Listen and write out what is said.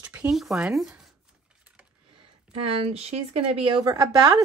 Pink one. And she's going to be over about a